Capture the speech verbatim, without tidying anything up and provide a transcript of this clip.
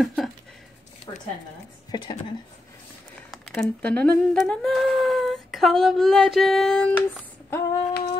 For ten minutes. For ten minutes. Dun, dun, dun, dun, dun, dun, dun. Call of Legends! Oh.